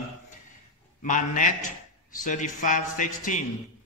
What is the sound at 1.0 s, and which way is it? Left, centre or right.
A man's voice, left.